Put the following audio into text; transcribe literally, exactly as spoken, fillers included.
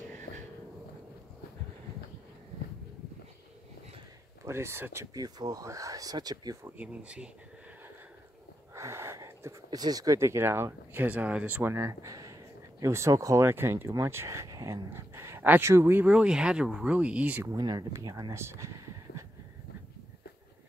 But it's such a beautiful, such a beautiful evening, see? It's just good to get out because uh, this winter, it was so cold I couldn't do much. And actually, we really had a really easy winter, to be honest.